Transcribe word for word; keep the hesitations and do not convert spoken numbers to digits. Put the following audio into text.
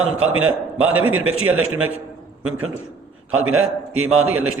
Kalbine manevi bir bekçi yerleştirmek mümkündür. Kalbine imanı yerleştirmek.